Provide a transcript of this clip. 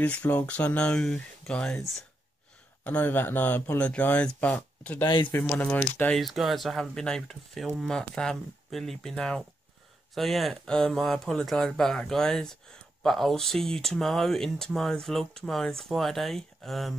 Vlogs. I know, guys, I know that and I apologise, but today's been one of those days, guys. I haven't been able to film much. I haven't really been out. So yeah, I apologise about that, guys. But I'll see you tomorrow in tomorrow's vlog. Tomorrow's Friday.